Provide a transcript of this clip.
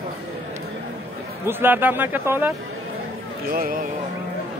Bu sizlardanmi aka to'lar? Yo'q.